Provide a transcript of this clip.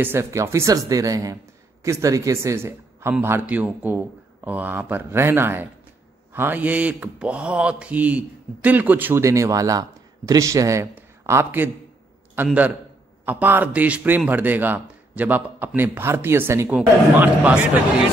BSF के officers दे रहे हैं, किस तरीके से हम भारतीयों को वहाँ पर रहना है। हाँ, ये एक बहुत ही दिल को छू देने वाला दृश्य है। आपके अंदर अपार देश प्रेम भर देगा जब आप अपने भारतीय सैनिकों को मार्च पास करते।